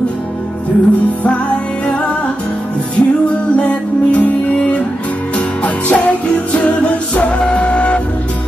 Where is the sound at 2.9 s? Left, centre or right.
Left.